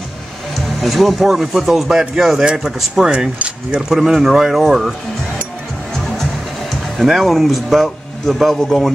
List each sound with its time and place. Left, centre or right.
0.6 s speech: centre
3.3 s speech: right
3.9 s speech: centre
7.0 s speech: centre